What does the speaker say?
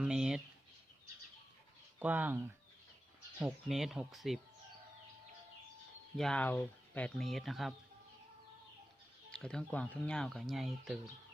เมตร กว้าง 6 เมตร 60 ยาว 8 เมตรนะครับ ก็ทั้งกว้างทั้งยาวก็ใหญ่เติบ